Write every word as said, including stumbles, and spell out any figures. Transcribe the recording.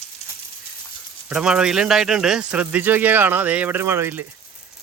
ഇവിടെ മഴവില്ലുണ്ടായിട്ടുണ്ട്, ശ്രദ്ധിച്ചു നോക്കിയാൽ കാണാം. അതേ ഇവിടെ ഒരു മഴവില്ല്.